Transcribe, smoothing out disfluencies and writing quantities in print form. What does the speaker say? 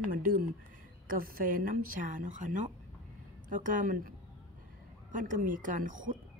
มาดื่มกาแฟน้ำชาเนาะค่ะเนาะ แล้วก็เพิ่นก็มีการขุด